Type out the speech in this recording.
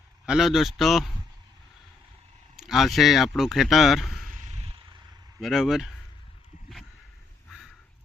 Hello દોસ્તો, આ છે આપણું ખેતર, બરાબર.